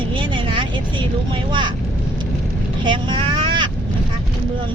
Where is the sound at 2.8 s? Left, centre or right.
Right.